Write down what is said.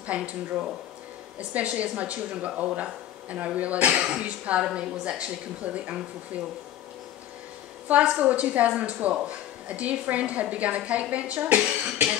Paint and draw, especially as my children got older and I realised that a huge part of me was actually completely unfulfilled. Fast forward 2012, a dear friend had begun a cake venture and